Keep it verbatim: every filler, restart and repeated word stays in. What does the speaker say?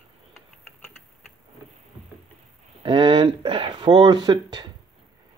And force it.